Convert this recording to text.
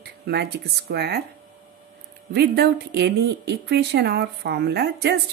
Magic square without any equation or formula. Just